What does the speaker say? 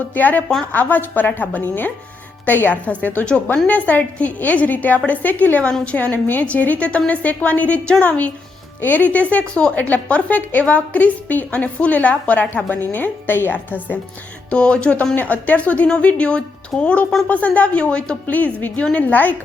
ત્યારે પણ આવા જ પરાઠા બનીને તૈયાર થશે. તો જો, બંને સાઈડથી એ જ રીતે આપણે શેકી લેવાનું છે અને મેં જે રીતે તમને શેકવાની રીત જણાવી એ રીતે શેકશો એટલે પરફેક્ટ એવા ક્રિસ્પી અને ફૂલેલા પરાઠા બનીને તૈયાર થશે. તો જો તમને અત્યાર સુધીનો વિડીયો થોડો પણ પસંદ આવ્યો હોય તો પ્લીઝ વિડીયોને લાઇક.